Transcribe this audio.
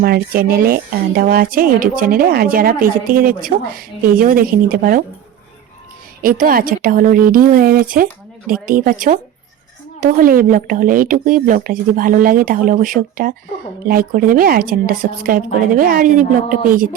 আমার চ্যানেলে দেওয়া আছে, ইউটিউব চ্যানেলে। আর যারা পেজের থেকে দেখছো পেজেও দেখে নিতে পারো। এই তো আচারটা হলো রেডি হয়ে গেছে, দেখতেই পাচ্ছ। তো হলে এই ব্লগটা হলো এইটুকুই। ব্লগটা যদি ভালো লাগে তাহলে অবশ্যই একটা লাইক করে দেবে আর চ্যানেলটা সাবস্ক্রাইব করে দেবে। আর যদি ব্লগটা পেজে।